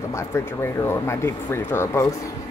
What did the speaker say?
My refrigerator or my deep freezer or both.